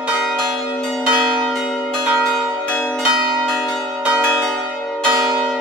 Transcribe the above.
(no speech)